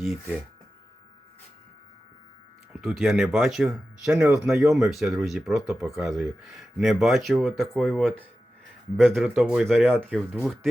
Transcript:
Діти. Тут я не бачив. Ще не ознайомився, друзі, просто показую. Не бачив отакої от бездротової зарядки в.